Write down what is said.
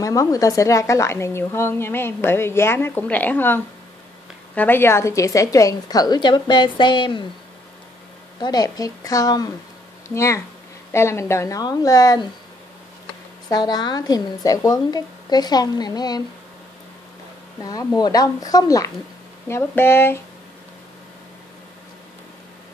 Mai mốt người ta sẽ ra cái loại này nhiều hơn nha mấy em, bởi vì giá nó cũng rẻ hơn. Và bây giờ thì chị sẽ choàng thử cho búp bê xem có đẹp hay không nha. Đây là mình đội nón lên, sau đó thì mình sẽ quấn cái khăn này mấy em. Đó, mùa đông không lạnh nha búp bê.